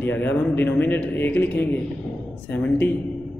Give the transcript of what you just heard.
दिया गया। अब हम डिनोमिनेटर एक लिखेंगे 70।